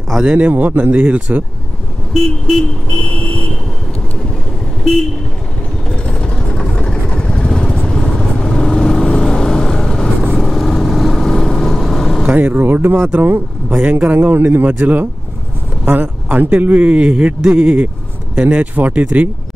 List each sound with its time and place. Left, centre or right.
0.2 s speech: right
2.1 s vehicle: centre
2.9 s vehicle: left
5.9 s vehicle: centre
12.3 s speech: right
13.8 s speech: right